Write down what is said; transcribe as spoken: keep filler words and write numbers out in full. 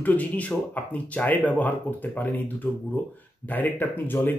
দুটো জিনিসও আপনি চায়ে ব্যবহার করতে পারেন। এই দুটো গুঁড়ো ডাইরেক্ট আপনি জলে।